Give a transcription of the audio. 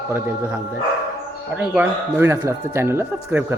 परत एकदा सांगताय. आणि काय नवीन असलास तर चॅनलला सबस्क्राईब करा.